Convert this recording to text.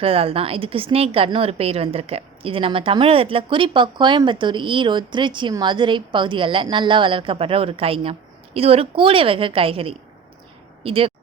இருக்கிறதால தான் இதுக்கு ஸ்னேக் கார்டுன்னு ஒரு பேர் வந்திருக்கு. இது நம்ம தமிழகத்தில் குறிப்பாக கோயம்புத்தூர், ஈரோடு, திருச்சி, மதுரை பகுதிகளில் நல்லா வளர்க்கப்படுற ஒரு காய்ங்க. இது ஒரு கூடை வகை காய்கறி. இது.